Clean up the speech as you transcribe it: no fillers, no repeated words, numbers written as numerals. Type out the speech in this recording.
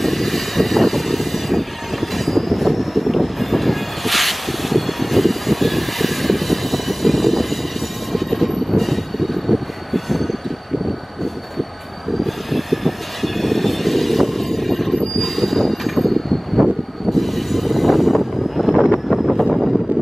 (no speech)